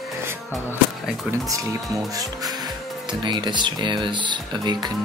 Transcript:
I couldn't sleep most of the night yesterday. I was awakened.